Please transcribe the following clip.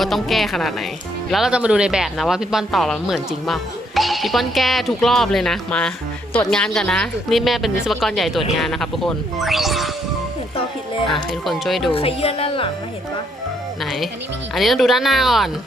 ว่าต้องแก้ขนาดไหน แล้วเราจะมาดูในแบบนะว่าพี่ป้อนต่อแล้วเหมือนจริงเปล่าพี่ป้อนแก้ทุกรอบเลยนะ มาตรวจงานกันนะ นี่แม่เป็นวิศวกรใหญ่ตรวจงานนะครับทุกคน เห็นต่อผิดเลย อ่ะให้ทุกคนช่วยดู ขยื่นด้านหลังอะเห็นปะ ไหน อันนี้ต้องดูด้านหน้าก่อน